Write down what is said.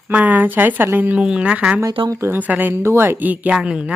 มาใช้สแลนมุงนะคะ ไม่ต้องเปลืองสแลนด้วยอีกอย่างหนึ่งนะ